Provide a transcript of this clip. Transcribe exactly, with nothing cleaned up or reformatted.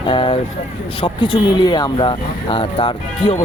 সব কিছু মিলিয়ে আমরা আহ, তার কী অবস্থা।